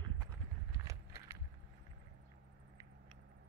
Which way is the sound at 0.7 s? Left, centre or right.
Centre.